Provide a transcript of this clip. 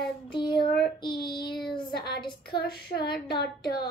There is a discussion, not.